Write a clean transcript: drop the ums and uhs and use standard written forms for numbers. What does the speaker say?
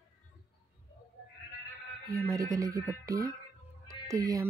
ये हमारी गले की पट्टी है। तो ये हम।